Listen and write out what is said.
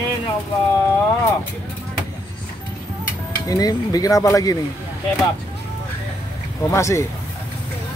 Ya Allah. Ini bikin apa lagi nih? Kebab. Oh, masih.